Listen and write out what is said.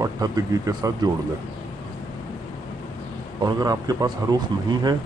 अट्ठा तिग्गी के साथ जोड़ लें। और अगर आपके पास हरूफ नहीं है।